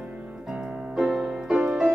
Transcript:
(no speech)